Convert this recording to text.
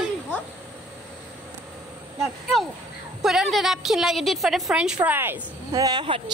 Hot? No. Put on the napkin like you did for the French fries. Hot.